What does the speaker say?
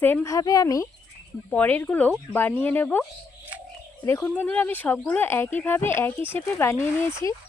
সেমভাবে আমি পরেরগুলোও বানিয়ে নেব। দেখুন বন্ধুরা, আমি সবগুলো একইভাবে একই শেপে বানিয়ে নিয়েছি।